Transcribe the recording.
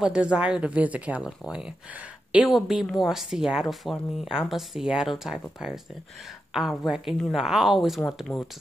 A desire to visit California. It would be more Seattle for me. I'm a Seattle type of person. I reckon, I always want to move to